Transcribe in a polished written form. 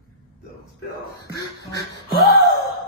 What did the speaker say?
Don't spill.